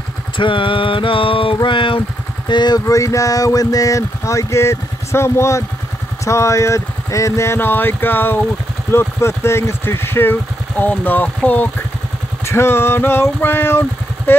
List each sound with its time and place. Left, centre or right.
0.4 s music: left
2.4 s speech: left
2.9 s speech: left
12.4 s speech: left